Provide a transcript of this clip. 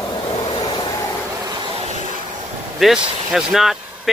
This has not